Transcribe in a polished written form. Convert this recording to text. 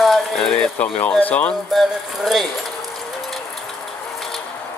Här är Tommy Hansson. Nummer 3.